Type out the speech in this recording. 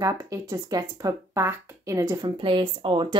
up, it just gets put back in a different place or